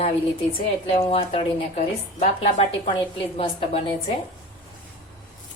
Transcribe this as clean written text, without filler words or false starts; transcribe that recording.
બનાવી લીધી છે, એટલે હું આ તળીને કરીશ. બાફલા બાટી પણ એટલી જ મસ્ત બને છે.